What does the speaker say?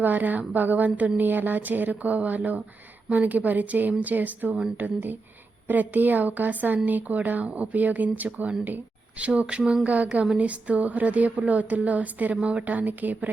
ద్వారా భగవంతుణ్ణి ఎలా చేరుకోవాలో మనకి పరిచయం చేస్తూ ఉంటుంది. ప్రతి అవకాశాన్ని కూడా ఉపయోగించుకోండి. సూక్ష్మంగా గమనిస్తూ హృదయపు లోతుల్లో స్థిరమవటానికి.